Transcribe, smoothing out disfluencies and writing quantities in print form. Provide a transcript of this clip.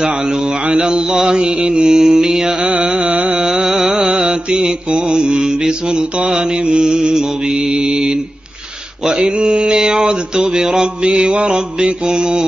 تعلوا على الله إني آتيكم بسلطان مبين. وإني عذت بربي وربكم.